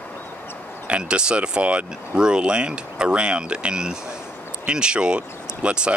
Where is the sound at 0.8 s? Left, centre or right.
Centre.